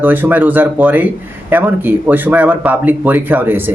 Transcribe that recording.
ওই সময় রোজার পরেই, এমনকি ওই সময় আবার পাবলিক পরীক্ষাও রয়েছে।